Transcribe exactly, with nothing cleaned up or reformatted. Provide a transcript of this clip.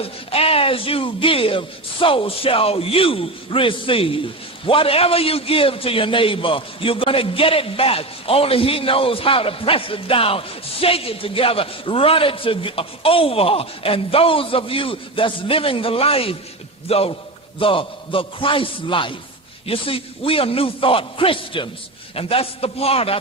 As you give, so shall you receive. Whatever you give to your neighbor, you're gonna get it back. Only he knows how to press it down, shake it together, run it to over. And those of you that's living the life, the, the, the Christ life. You see, we are New Thought Christians, and that's the part I